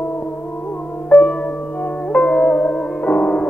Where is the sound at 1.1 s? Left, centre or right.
Left.